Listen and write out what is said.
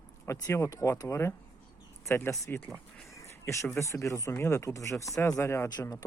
Оці от отвори — це для світла. І щоб ви собі розуміли, тут вже все заряджено.